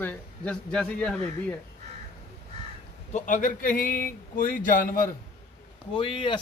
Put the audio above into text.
जैसे ये हवेली है, तो अगर कहीं कोई जानवर कोई।